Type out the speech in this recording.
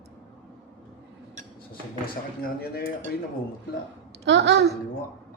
Sa sobrang sakit nga niya na ako'y namumutla. Oo. Sa kaliwa.